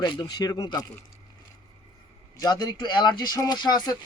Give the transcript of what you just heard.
একদম সেরকম কাপড়। যাদের একটু অ্যালার্জির সমস্যা আছে।